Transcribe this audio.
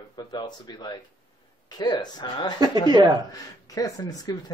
Adults would be like, Kiss, huh? Yeah. Kiss and Scooby.